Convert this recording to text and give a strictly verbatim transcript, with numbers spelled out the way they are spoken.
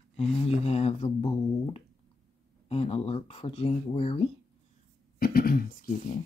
And you have the bold and alert for January. Excuse me.